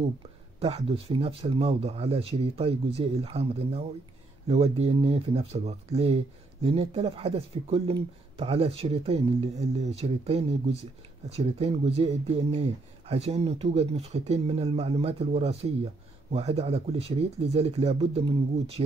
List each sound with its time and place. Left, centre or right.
0.6 s speech: right